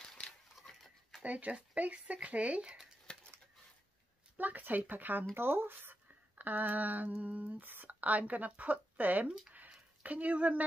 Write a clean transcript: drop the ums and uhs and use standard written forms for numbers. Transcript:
They're just basically black taper candles, and I'm going to put them, can you remember?